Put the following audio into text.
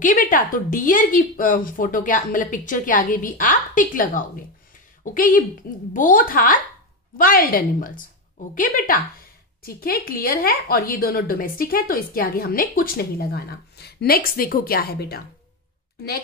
Okay बेटा, तो dear की फोटो के मतलब पिक्चर के आगे भी आप टिक लगाओगे। ओके, ये both are wild animals. Okay बेटा, ठीक है, क्लियर है। और ये दोनों डोमेस्टिक है तो इसके आगे हमने कुछ नहीं लगाना। नेक्स्ट देखो क्या है बेटा। नेक्स्ट।